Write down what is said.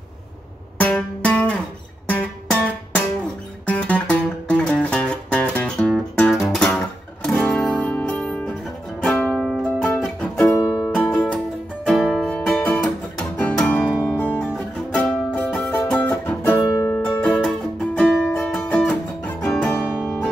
(no speech)